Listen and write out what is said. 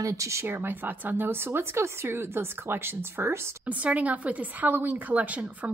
I wanted to share my thoughts on those. So let's go through those collections first. I'm starting off with this Halloween collection from